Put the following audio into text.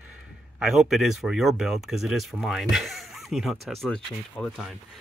I hope it is for your build, because it is for mine. You know, Teslas change all the time.